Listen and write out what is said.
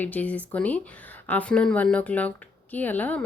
చేసేసుకొని ఆఫ్టర్నూన్ 1 o'clockకి అలా.